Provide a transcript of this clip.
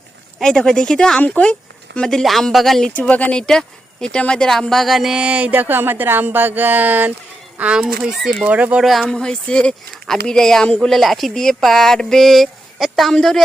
এই দেখো, দেখি তো আম কই। আমাদের আম বাগান, লিচু বাগান, এটা এটা আমাদের আম বাগানে। এই দেখো আমাদের আম বাগান, আম হয়েছে, বড় বড় আম হয়েছে। আবির এই আমগুলো লাঠি দিয়ে পারবে। এত আম ধরে।